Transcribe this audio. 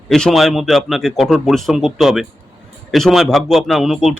এই সময়ের মধ্যে আপনাকে কঠোর পরিশ্রম করতে হবে। এ সময় ভাগ্য আপনার অনুকূল।